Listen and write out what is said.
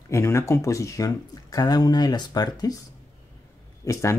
En una composición, cada una de las partes está